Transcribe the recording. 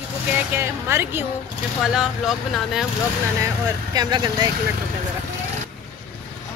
को कह के मर गई हूँ कि ख्वाला व्लॉग बनाना है, व्लॉग बनाना है, और कैमरा गंदा है, एक मिनट रुकना ज़रा।